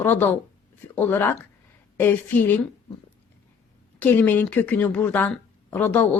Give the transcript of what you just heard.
Radav olarak fiilin, kelimenin kökünü buradan radav.